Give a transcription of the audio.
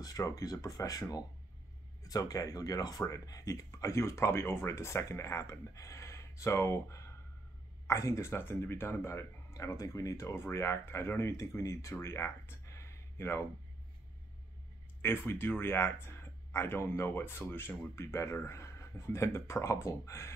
Stroke. He's a professional. It's okay. He'll get over it. He was probably over it the second it happened. So I think there's nothing to be done about it. I don't think we need to overreact. I don't even think we need to react. You know, if we do react, I don't know what solution would be better than the problem.